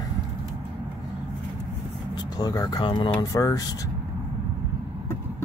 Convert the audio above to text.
Let's plug our common on first.